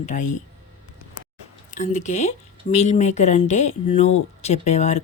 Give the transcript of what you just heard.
ఉంటాయి. అందుకే meal maker అంటే నో చెప్పేవారు.